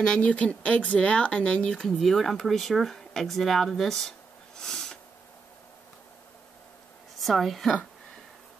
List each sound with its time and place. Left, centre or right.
0.2 s speech: left
1.7 s speech: centre
4.6 s a sound: centre
7.2 s a woman's voice: centre